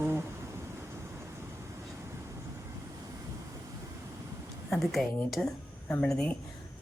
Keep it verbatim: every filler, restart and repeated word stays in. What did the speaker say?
അത് കഴിഞ്ഞിട്ട് നമ്മളിത്.